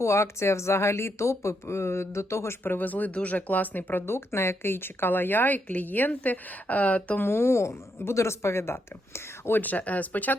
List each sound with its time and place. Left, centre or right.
0.0 s speech: left
2.6 s a woman's voice: left
4.0 s a woman's voice: left
7.3 s speech: left